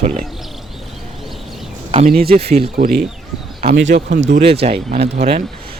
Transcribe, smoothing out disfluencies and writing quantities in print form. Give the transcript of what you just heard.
আসলে আমি নিজে ফিল করি, আমি যখন দূরে যাই, মানে ধরেন